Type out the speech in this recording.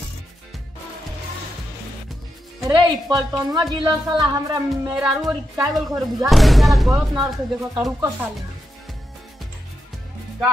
रे पलटनवा जिला साला हमरा मेहरारू और काय गोल खबर बुझा दे साला गलत नजर से देखो तारू को साले।